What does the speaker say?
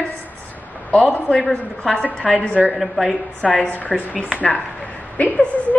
All the flavors of the classic Thai dessert in a bite-sized crispy snack. I think this is new.